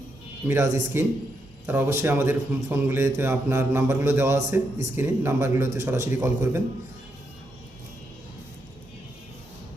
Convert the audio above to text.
Miraj screen, তারা অবশ্যই আমাদের ফোনগুলোতে আপনার নাম্বারগুলো দেওয়া আছে স্ক্রিনে, নাম্বারগুলোতে সরাসরি কল করবেন।